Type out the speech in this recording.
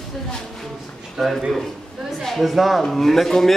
Šta je bilo? Ne znam, neko mi je.